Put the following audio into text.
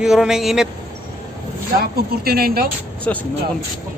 Siguro na yung init. Sa 49 daw. Sus, no.